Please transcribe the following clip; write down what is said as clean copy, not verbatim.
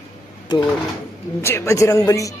तो जय बजरंग बली।